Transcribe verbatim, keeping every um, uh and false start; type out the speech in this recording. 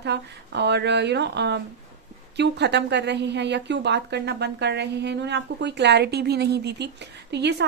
था और you know क्यों ख़त्म कर रहे हैं या क्यों बात करना बंद कर रहे हैं, इन्होंने आपको कोई क्लैरिटी भी नहीं दी थी। तो ये।